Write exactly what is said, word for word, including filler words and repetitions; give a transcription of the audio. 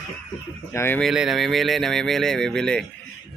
Namimili, namimili, namimili, bibili.